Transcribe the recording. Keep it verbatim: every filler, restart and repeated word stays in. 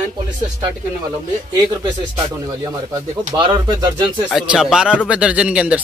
Polish से start करने वाला हूँ भैया, एक रुपए से स्टार्ट होने वाली है हमारे पास। देखो बारह रुपए दर्जन से शुरू हो जाएगी। अच्छा, बारह रुपए दर्जन के अंदर।